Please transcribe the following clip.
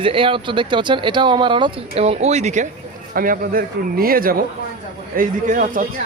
যে এই আড়তটা দেখতে পাচ্ছেন, এটাও আমার আড়ত, এবং ওই দিকে আমি আপনাদের একটু নিয়ে যাব এই দিকে, অর্থাৎ।